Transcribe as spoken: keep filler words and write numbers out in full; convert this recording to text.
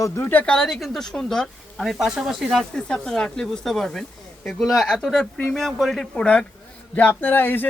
তো দুইটা কালারই কিন্তু সুন্দর। আমি পাশাপাশি রাখতেছি, আপনারা রাখলে বুঝতে পারবেন। এগুলো এতটা প্রিমিয়াম কোয়ালিটির প্রোডাক্ট যে আপনারা এসে।